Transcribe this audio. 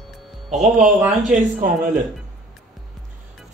آقا واقعا case کامله.